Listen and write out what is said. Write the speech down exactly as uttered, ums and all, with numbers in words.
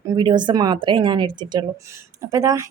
Videos മാത്രമേ ഞാൻ എടുത്തിട്ടുള്ളൂ. അപ്പോൾ ഇതാ.